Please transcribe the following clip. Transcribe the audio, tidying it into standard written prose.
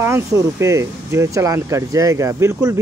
500 रुपये जो है चालान कट जाएगा। बिल्कुल।